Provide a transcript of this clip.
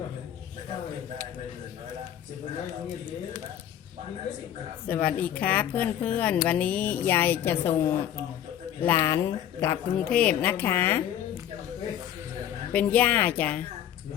สวัสดีค่ะเพื่อนๆ วันนี้ยายจะส่ง หลานกลับกรุงเทพนะคะ เป็นย่าจ้ะ